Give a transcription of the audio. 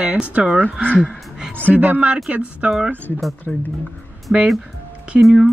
Store. Side Market Store. Sida Trading. Babe, can you?